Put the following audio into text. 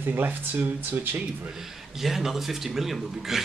Left to achieve, really? Yeah, another 50 million would be good.